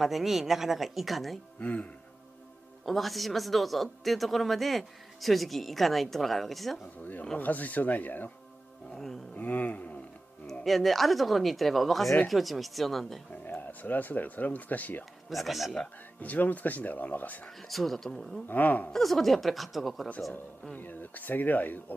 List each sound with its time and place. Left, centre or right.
0.0 s speech: centre
1.6 s speech: left
2.8 s speech: centre
7.3 s speech: left
8.9 s speech: centre
9.4 s speech: left
10.6 s speech: centre
13.3 s speech: left
15.2 s speech: centre
16.2 s speech: left
17.6 s speech: centre
18.5 s speech: left
18.9 s speech: centre
20.7 s speech: left